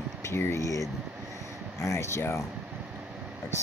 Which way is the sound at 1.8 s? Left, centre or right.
Left.